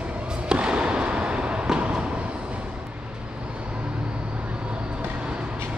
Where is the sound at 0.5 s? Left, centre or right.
Right.